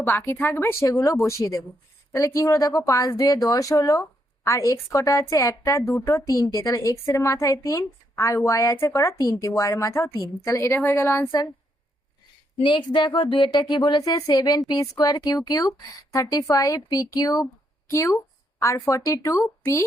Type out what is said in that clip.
বাকি থাকবে সেগুলো বসিয়ে দেবো। তাহলে কি হলো দেখো, 5 2 10 হলো, আর এক্স কটা আছে? একটা, দুটো, তিনটে। তাহলে এক্স এর মাথায় 3 আর ওয়াই আছে কটা? তিনটে, ওয়াই এর মাথাও 3। তাহলে এটা হয়ে গেল আনসার। নেক্সট দেখো দুয়েরটা কি বলেছে, 7 p square q cube, 35 p cube q আর 42 পি।